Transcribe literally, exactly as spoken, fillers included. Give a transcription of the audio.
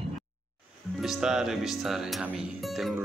बिस्तारै बिस्तारै हामी।